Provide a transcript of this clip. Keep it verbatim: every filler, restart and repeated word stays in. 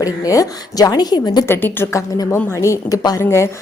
அப்படின்னு ஜானகி வந்து திட்டிட்டு இருக்காங்க நம்ம மணி. இங்க பாருங்க.